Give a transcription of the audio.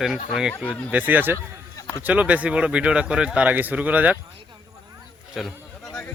Friend একটু বেশি আছে। তো চলো, বেশি বড় ভিডিওটা করে তার আগে শুরু করা যাক, চলো।